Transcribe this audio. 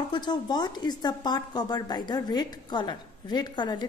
अर्को छ, what is the part covered by the red color? Red कलरले।